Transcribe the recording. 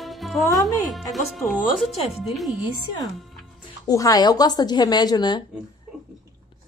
Come. É gostoso, Jeff. Delícia. O Rael gosta de remédio, né?